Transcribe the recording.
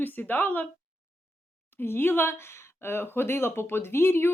Сідала, їла, ходила по подвір'ю.